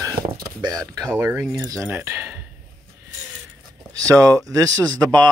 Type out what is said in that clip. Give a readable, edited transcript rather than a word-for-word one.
Bad coloring, isn't it? So this is the bottom.